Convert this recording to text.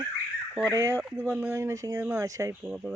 കുറേ ഇത് വന്നു കഴിഞ്ഞിട്ടുണ്ടെങ്കിൽ അത് നാശമായി പോകും. അപ്പോൾ.